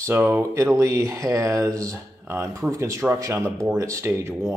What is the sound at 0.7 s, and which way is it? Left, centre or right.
Speech, right.